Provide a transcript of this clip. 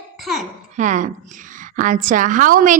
হ্যাঁ, আচ্ছা, how many